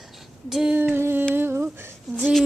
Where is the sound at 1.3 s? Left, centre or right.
Right.